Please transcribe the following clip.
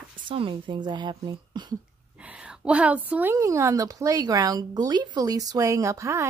So many things are happening. While swinging on the playground, gleefully swaying up high.